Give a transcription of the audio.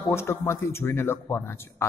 કોષ્ટકમાંથી જોઈને લખવાના છે.